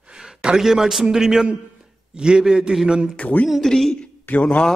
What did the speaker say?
다르게 말씀드리면 예배 드리는 교인들이 변화.